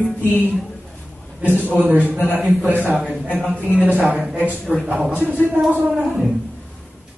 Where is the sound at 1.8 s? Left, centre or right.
Right.